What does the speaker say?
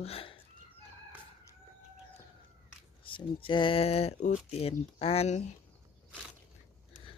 现在5点半。